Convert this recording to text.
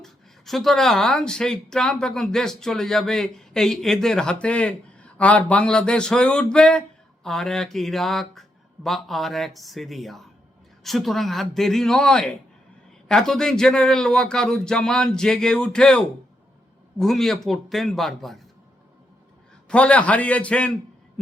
সুতরাং সেই ট্রাম্প এখন দেশ চলে যাবে এই এদের হাতে, আর বাংলাদেশ হয়ে উঠবে আর এক ইরাক বা আর এক সিরিয়া। সুতরাং আর দেরি নয়। এতদিন জেনারেল ওয়াকারুজ্জামান জেগে উঠেও ঘুমিয়ে পড়তেন বারবার, ফলে হারিয়েছেন।